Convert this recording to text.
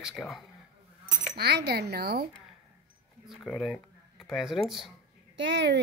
Go. I don't know. Let's go to capacitance. There.